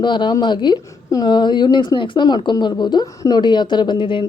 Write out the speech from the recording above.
ಆರಾಮಾಗಿ ಈವ್ನಿಂಗ್ ಸ್ನ್ಯಾಕ್ಸ್ನ ಮಾಡ್ಕೊಂಬರ್ಬೋದು. ನೋಡಿ ಯಾವ ಥರ ಬಂದಿದೆ ಅಂತ.